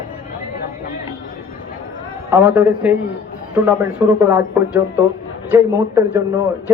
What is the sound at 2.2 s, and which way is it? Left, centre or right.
Speech, centre.